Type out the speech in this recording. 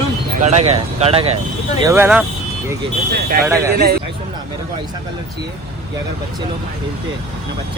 कडक आहे, कडक आहे. घेऊया ना? कडक आहे. भाई सुन ना, मेरे को ऐसा कलर चाहिए कि अगर बच्चे लोग खेलते हैं, मैं बच्चा.